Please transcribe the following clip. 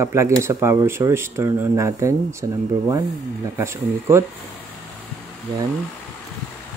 Plug in sa power source, turn on natin sa number 1. Lakas umikot. Yan.